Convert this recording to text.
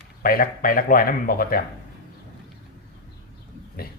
ไปลักร้อยนะมันบอกพอแต้ม นี่